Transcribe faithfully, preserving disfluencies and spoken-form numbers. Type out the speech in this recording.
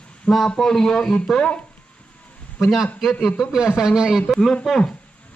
Nah, polio itu penyakit itu biasanya itu lumpuh.